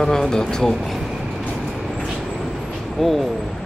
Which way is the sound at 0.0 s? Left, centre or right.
Centre.